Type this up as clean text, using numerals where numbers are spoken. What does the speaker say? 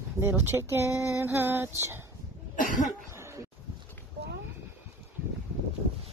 Little chicken hutch.